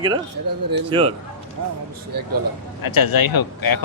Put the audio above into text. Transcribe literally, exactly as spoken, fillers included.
Sure? হ্যাঁ, অবশ্যই এক ডলার। আচ্ছা, যাই হোক, এখন।